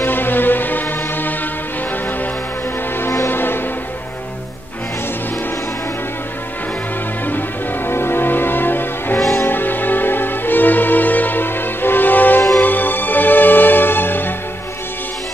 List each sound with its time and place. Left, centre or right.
0.0 s music: left
3.3 s music: left
7.2 s music: left